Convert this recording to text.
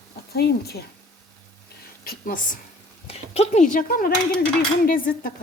Atayım ki tutmasın. Tutmayacak ama ben yine de bir hem lezzet de.